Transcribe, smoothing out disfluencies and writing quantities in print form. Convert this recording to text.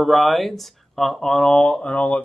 Overrides on all of